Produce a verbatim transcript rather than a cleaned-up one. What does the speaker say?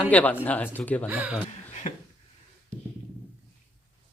한 개 받나? 두 개 받나? 어.